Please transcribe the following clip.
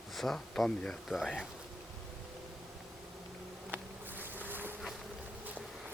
Запам'ятаємо.